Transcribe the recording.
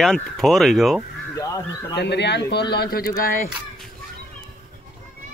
चंद्रयान 4 हो गयो। चंद्रयान 4 लॉन्च हो चुका है।